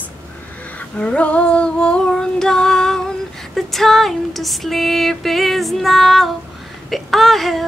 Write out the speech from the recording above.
Are all worn down, the time to sleep is now. I have.